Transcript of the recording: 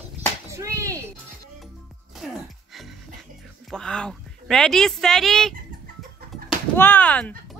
Three. Wow. Ready, steady. One.